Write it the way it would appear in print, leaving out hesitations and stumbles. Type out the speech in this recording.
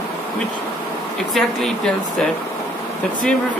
Which exactly tells that CMRF